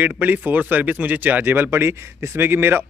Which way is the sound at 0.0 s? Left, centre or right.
Right.